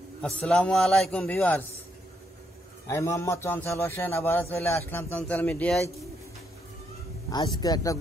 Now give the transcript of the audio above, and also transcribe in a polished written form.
আসসালামু আলাইকুম ভিউয়ার্স, আমি মোহাম্মদ চঞ্চল হোসেন আবার চলে আসলাম চঞ্চল মিডিয়ায়। আজকে একটা